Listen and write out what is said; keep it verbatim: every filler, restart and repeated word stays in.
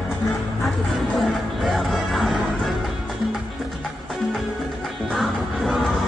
I can do whatever I want. I'm a grown.